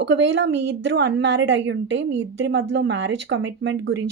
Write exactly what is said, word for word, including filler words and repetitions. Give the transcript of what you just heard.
ఒకవేళ మీ ఇద్దరు అన్మ్యారీడ్ అయ్యుంటే మీ ఇద్దరి మధ్యలో మ్యారేజ్ కమిట్మెంట్ గురించి.